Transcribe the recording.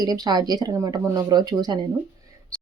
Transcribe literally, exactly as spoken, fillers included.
Start చేశారనమాట. మొన్న ఒక రోజు చూసాను నేను.